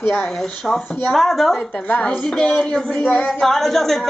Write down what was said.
Sofia. Vado? Aspetta, vai. Desiderio prima. Ah, già sei.